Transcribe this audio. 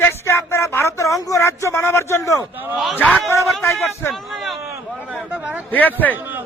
দেশকে আপনারা ভারতের অঙ্গরাজ্য বানাবার জন্য যা করাবার তাই করছেন, ঠিক আছে?